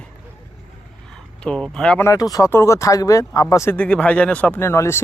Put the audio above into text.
তো ভাই আপনারা একটু সতর্ক থাকবেন। আব্বাস সিদ্দিকী ভাইজানের স্বপ্নে নলেজ।